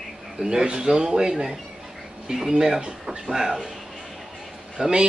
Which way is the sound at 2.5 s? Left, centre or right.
Centre.